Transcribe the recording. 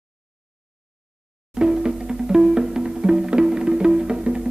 (no speech)